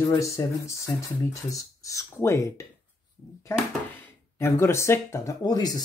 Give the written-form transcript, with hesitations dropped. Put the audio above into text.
07 centimeters squared. Okay, now we've got a sector. Now all these are